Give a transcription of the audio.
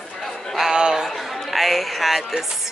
Wow, I had this